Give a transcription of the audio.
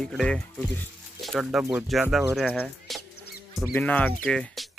इकड़े, क्योंकि चड्डा बहुत ज़्यादा हो रहा है और बिना आग के।